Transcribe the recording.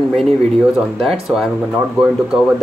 Many videos on that, so I'm not going to cover